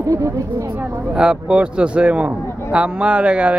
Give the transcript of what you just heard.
A posto semu. A mare ca.